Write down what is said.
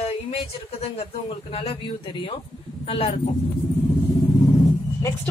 Image இருக்குதுங்கிறது உங்களுக்கு நல்ல view தெரியும், நல்லா இருக்கும். நெக்ஸ்ட்.